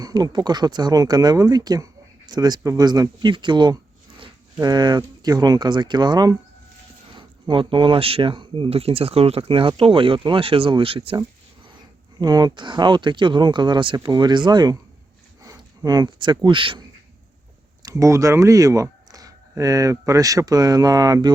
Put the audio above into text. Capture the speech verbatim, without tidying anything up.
Ну, поки що це гронка невеликі, це десь приблизно пів кіло. Е, такі гронка за кілограм. От, ну вона ще до кінця, скажу так, не готова, і от вона ще залишиться. От, а от такі от гронка зараз я повирізаю. От, це кущ був Дармлієва, е, перещеплений на білу.